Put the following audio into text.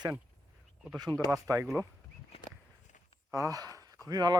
দেখছেন কত সুন্দর রাস্তা এগুলো, খুবই ভালো।